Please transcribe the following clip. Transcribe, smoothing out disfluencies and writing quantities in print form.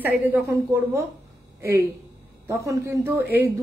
সাইডে যখন করব এই, তখন কিন্তু এই।